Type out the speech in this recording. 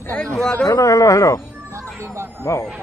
Hello, hello, hello. Wow.